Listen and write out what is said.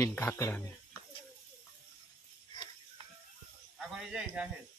કાકરાની.